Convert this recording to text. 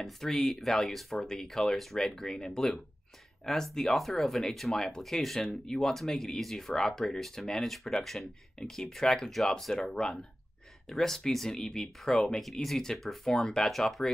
And three values for the colors red, green, and blue. As the author of an HMI application, you want to make it easy for operators to manage production and keep track of jobs that are run. The recipes in EBPro make it easy to perform batch operations.